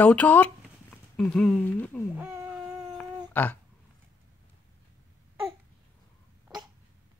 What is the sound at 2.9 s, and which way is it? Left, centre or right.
Cat, centre.